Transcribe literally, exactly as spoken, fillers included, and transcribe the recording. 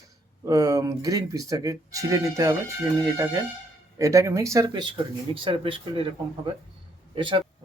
Green পিসটাকে ছিলে নিতে হবে। ছিলে নিয়ে এটাকে এটাকে মিক্সার পেস্ট করে নিই। মিক্সারে পেস্ট করলে এরকম হবে। এর সাথে।